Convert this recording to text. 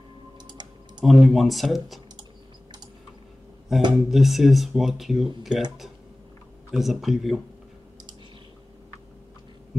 Only one set, and this is what you get as a preview.